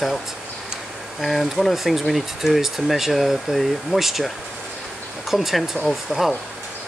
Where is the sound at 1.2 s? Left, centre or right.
Centre.